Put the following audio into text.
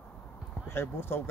Waxay buurta u.